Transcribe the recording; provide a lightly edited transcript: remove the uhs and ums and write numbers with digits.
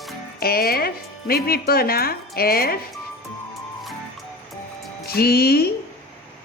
F ไม่ปิดเปิดนะ F G.